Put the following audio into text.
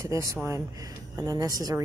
To this one, and then this is a